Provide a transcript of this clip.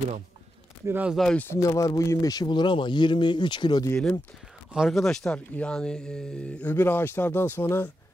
Gram. Biraz daha üstünde var, bu 25'i bulur ama 23 kilo diyelim. Arkadaşlar yani öbür ağaçlardan sonra.